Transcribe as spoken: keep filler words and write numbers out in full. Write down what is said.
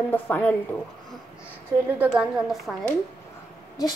On the funnel too. So we'll do the guns on the funnel. Just